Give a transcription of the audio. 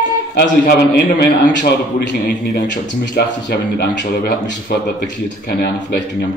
Also ich habe einen Enderman angeschaut, obwohl ich ihn eigentlich nicht angeschaut habe. Zumindest dachte ich, ich habe ihn nicht angeschaut, aber er hat mich sofort attackiert. Keine Ahnung, vielleicht wegen am